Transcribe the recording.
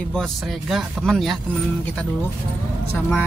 Bos Rega, teman ya, teman kita dulu, sama.